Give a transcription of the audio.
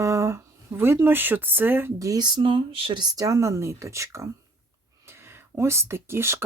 Видно, що це дійсно шерстяна ниточка. Ось такі.